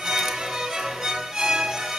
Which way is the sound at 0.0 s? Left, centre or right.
Centre.